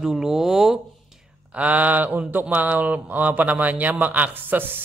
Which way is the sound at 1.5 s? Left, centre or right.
Right.